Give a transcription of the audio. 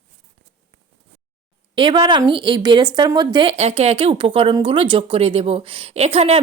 এবার আমি এই বেরেস্তার মধ্যে একে একে উপকরণগুলো যোগ করে দেব। এখানে।